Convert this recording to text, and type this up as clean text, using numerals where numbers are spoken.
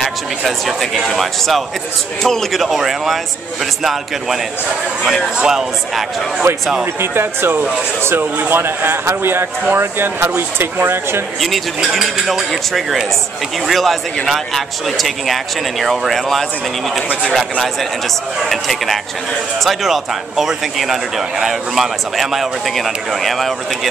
Action because you're thinking too much. So it's totally good to overanalyze, but it's not good when it quells action. Wait, can you repeat that? So we want to, how do we act more again? How do we take more action? You need to know what your trigger is. If you realize that you're not actually taking action and you're overanalyzing, then you need to quickly recognize it and take an action. So I do it all the time, overthinking and underdoing. And I remind myself, am I overthinking and underdoing? Am I overthinking?